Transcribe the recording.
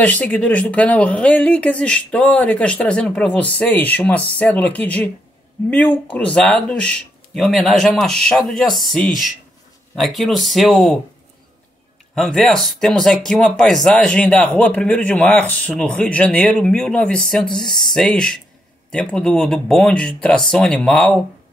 Seguidores do canal Relíquias Históricas, trazendo para vocês uma cédula aqui de 1000 cruzados em homenagem a Machado de Assis. Aqui no seu anverso temos aqui uma paisagem da Rua 1º de Março, no Rio de Janeiro, 1906, tempo do bonde de tração animal.